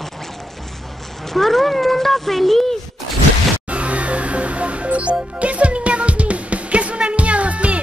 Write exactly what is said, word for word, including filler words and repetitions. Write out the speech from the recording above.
Por un mundo feliz. ¿Qué es una niña dos mil? ¿Qué es una niña dos mil?